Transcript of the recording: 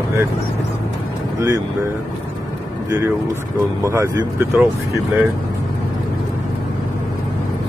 Блядь, длинная деревушка, он магазин Петровский, блядь.